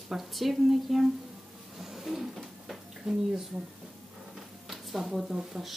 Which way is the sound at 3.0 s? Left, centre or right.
Centre.